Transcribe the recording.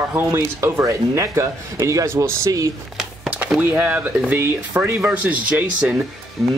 Homies over at NECA, and you guys will see we have the Freddy vs. Jason